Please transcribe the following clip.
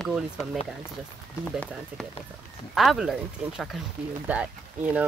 Goal is for Meghanne to just be better and to get better. I've learned in track and field that, you know,